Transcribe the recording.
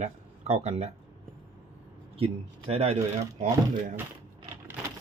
แล้วเข้ากันแล้ว กินใช้ได้เลยนะครับหอมเลยครับ